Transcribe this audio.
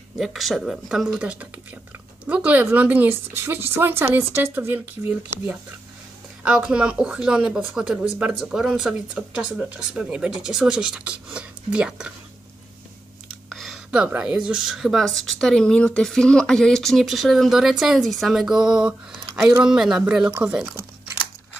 Jak szedłem, tam był też taki wiatr. W ogóle w Londynie świeci słońce, ale jest często wielki, wielki wiatr. A okno mam uchylone, bo w hotelu jest bardzo gorąco, więc od czasu do czasu pewnie będziecie słyszeć taki wiatr. Dobra, jest już chyba z 4 minuty filmu, a ja jeszcze nie przeszedłem do recenzji samego Ironmana brelokowego.